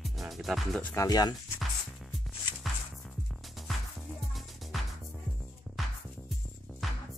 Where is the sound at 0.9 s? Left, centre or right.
Left.